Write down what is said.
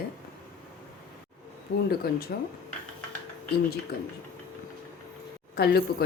பூண்டு கொஞ்சம், இஞ்சி கொஞ்சம், கல்லுப்பு.